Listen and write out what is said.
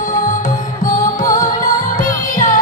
গোপন।